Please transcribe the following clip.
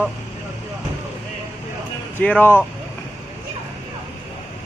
Ciro.